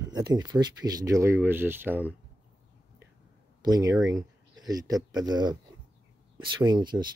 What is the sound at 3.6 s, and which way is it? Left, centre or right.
Speech, centre.